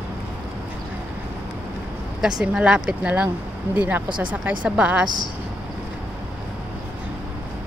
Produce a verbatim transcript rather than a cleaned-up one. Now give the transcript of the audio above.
Kasi malapit na lang. Hindi na ako sasakay sa bus.